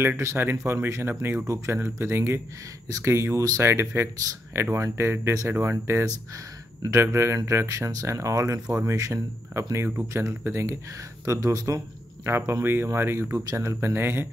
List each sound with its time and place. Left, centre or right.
0.2 s speech: right
6.0 s speech: right
12.3 s speech: right